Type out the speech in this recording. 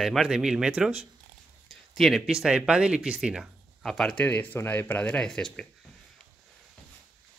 De más de 1000 metros, tiene pista de pádel y piscina, aparte de zona de pradera de césped.